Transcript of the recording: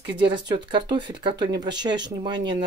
Где растет картофель, как-то не обращаешь внимания на